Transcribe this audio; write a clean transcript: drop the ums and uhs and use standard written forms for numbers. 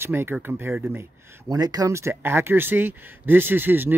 Maker compared to me. When it comes to accuracy, this is his new.